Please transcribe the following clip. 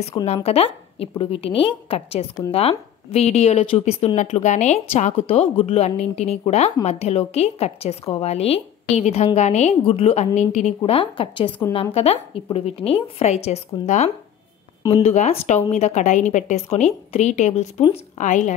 చేసుకున్నాం కదా, ఇప్పుడు వీటిని కట్ చేసుకుందాం. వీడియోలో చూపిస్తున్నట్లుగానే చాకుతో గుడ్లు అన్నింటినీ కూడా మధ్యలోకి కట్ చేసుకోవాలి. ఈ విధంగానే గుడ్లు అన్నింటినీ కూడా కట్ చేసుకున్నాం కదా, ఇప్పుడు వీటిని ఫ్రై చేసుకుందాం. ముందుగా స్టవ్ మీద కడాయిని పెట్టేసుకొని 3 టేబుల్ స్పూన్స్ ఆయిల్.